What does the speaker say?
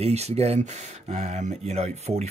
East again. You know,